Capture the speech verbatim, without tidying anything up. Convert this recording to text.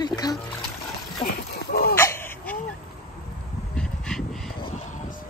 Come.